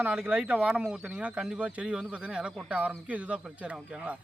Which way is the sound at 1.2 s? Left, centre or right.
Right.